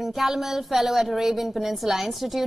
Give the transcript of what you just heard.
Kalamel, Fellow at Arabian Peninsula Institute.